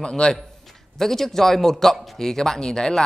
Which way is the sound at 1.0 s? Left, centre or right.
Centre.